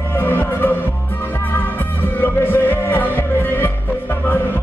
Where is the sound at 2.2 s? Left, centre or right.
Left.